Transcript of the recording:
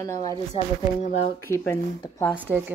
I don't know, I just have a thing about keeping the plastic.